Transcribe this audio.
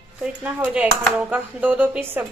तो इतना हो जाएगा हम लोगों का, 2-2 पीस सब।